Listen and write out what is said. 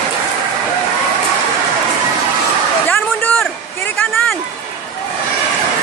Jangan mundur, kiri kanan.